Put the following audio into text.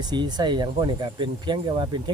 สีใส่หยังพวกนี้ก็เป็นเพียงแต่ว่าเป็นเท